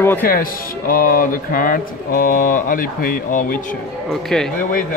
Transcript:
Cash or the card or Alipay or WeChat. Okay. Wait, wait.